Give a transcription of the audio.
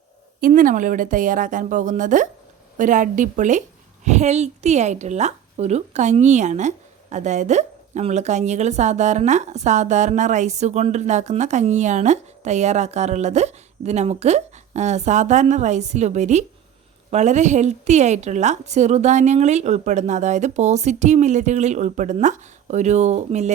ഇന്ന് നമ്മളിവിടെ തയ്യാറാക്കാൻ പോകുന്നത് ഒരു അടിപൊളി ഹെൽത്തി ആയിട്ടുള്ള ഒരു കഞ്ഞിയാണ്. അതായത് നമ്മൾ കഞ്ഞികൾ സാധാരണ റൈസ് കൊണ്ടുണ്ടാക്കുന്ന കഞ്ഞിയാണ് തയ്യാറാക്കാറുള്ളത്. ഇത് നമുക്ക് സാധാരണ റൈസിലുപരി വളരെ ഹെൽത്തി ആയിട്ടുള്ള ചെറുധാന്യങ്ങളിൽ ഉൾപ്പെടുന്ന, അതായത് പോസിറ്റീവ് മില്ലറ്റുകളിൽ ഉൾപ്പെടുന്ന ഒരു.